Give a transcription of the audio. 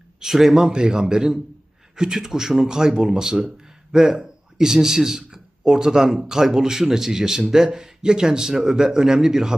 Süleyman peygamberin Hüdhüd kuşunun kaybolması ve izinsiz ortadan kayboluşu neticesinde ya kendisine önemli bir haber